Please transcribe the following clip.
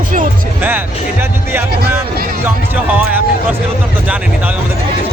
হচ্ছে। হ্যাঁ, এটা যদি আপনার যদি অংশ হয়, আপনি প্রশ্নের উত্তর তো জানেনই, তাহলে আমাদেরকে জিজ্ঞেস।